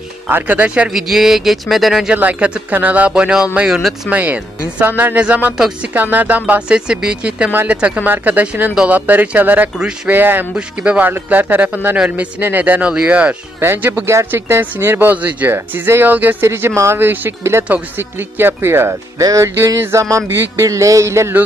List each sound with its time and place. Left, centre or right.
0.3 s speech: right
0.9 s speech: centre
2.1 s speech: centre
4.1 s speech: right
9.8 s speech: centre
10.1 s speech: right
10.5 s speech: centre
13.6 s speech: right
19.1 s speech: right